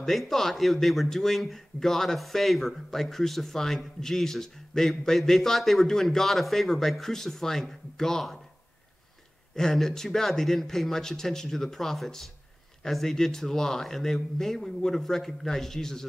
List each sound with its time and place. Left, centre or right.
0.0 s a man's voice: centre
9.6 s a man's voice: centre